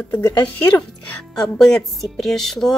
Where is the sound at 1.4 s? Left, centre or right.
Centre.